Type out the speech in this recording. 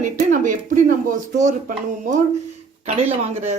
பண்ணிட்டு நம்ம எப்படி நம்ம ஸ்டோர் பண்ணுவோமோ கடையில் வாங்குகிற.